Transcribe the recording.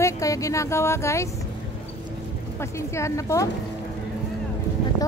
Kaya ginagawa, guys. Pasensyahan na po. Ito.